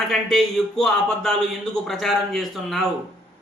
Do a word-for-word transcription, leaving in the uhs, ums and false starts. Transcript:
కంటే ఎక్కువ అబద్ధాలు ఎందుకు ప్రచారం చేస్తున్నావు?